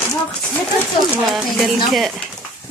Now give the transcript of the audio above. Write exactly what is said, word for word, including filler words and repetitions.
قال لك.